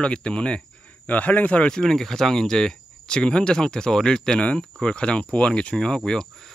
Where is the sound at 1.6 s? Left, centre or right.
Centre.